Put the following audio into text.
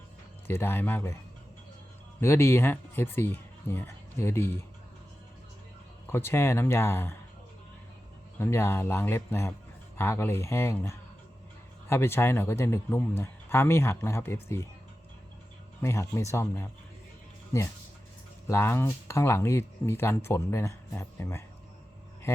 เสียดายมากเลย เนื้อดีฮะ FC เนี่ยเนื้อดีเขาแช่น้ำยาล้างเล็บนะครับพระก็เลยแห้งนะ ถ้าไปใช้หน่อยก็จะหนึกนุ่มนะพระไม่หักนะครับ FC ไม่หักไม่ซ่อมนะครับ เนี่ย ล้างข้างหลังนี่มีการฝนด้วยนะครับเห็นไหม